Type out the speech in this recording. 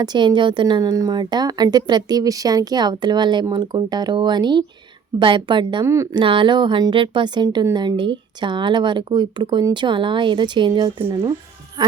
Change అవుతున్నాను అనమాట. అంటే ప్రతి విషయానికి అవతల వాళ్ళు ఏమనుకుంటారో అని భయపడ్డం నాలో 100% ఉందండి. చాలా వరకు ఇప్పుడు కొంచెం అలా ఏదో చేంజ్ అవుతున్నాను.